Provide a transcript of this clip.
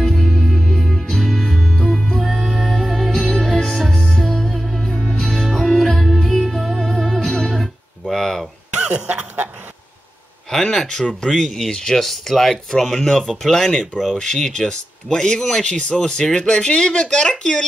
Wow. Her natural beauty is just like from another planet, bro. She just, even when she's so serious, but she even got a cute